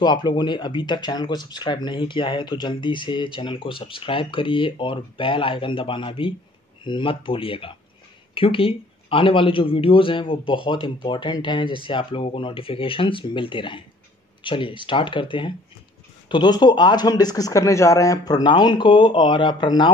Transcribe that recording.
तो आप लोगों ने अभी तक चैनल को सब्सक्राइब नहीं किया है तो जल्दी से चैनल को सब्सक्राइब करिए और बेल आइकन दबाना भी मत भूलिएगा, क्योंकि आने वाले जो वीडियोज़ हैं वो बहुत इंपॉर्टेंट हैं, जिससे आप लोगों को नोटिफिकेशंस मिलते रहें। चलिए स्टार्ट करते हैं। तो दोस्तों आज हम डिस्कस करने जा रहे हैं प्रोनाउन को, और प्रोनाउन।